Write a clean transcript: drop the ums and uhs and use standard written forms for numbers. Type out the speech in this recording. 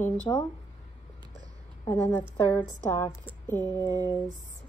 Angel. And then the third stack is